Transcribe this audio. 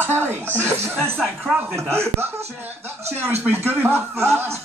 Telly. That's that crab did that. That chair has been good enough for the last.